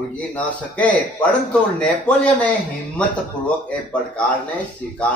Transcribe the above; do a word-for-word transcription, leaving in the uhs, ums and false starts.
ન શકે, પરંતુ નેપોલિયને હિંમતપૂર્વક એ પડકારને સ્વીકાર.